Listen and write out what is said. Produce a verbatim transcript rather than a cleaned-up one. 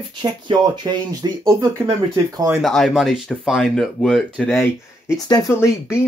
Check your change, the other commemorative coin that I managed to find at work today. It's definitely been